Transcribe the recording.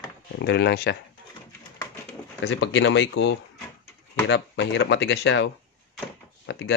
Ganun lang siya. Kasi pag kinamay ko, mahirap matigas siya, oh. Matigas.